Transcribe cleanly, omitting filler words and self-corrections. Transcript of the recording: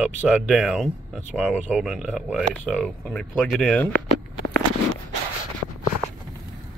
Upside down. That's why I was holding it that way. So let me plug it in.